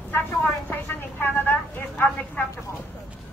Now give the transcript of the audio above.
Sexual orientation in Canada is unacceptable.